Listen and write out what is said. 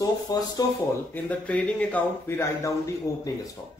So first of all, in the trading account, we write down the opening stock.